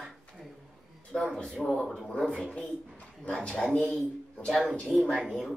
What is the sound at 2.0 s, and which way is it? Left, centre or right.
Speech, centre.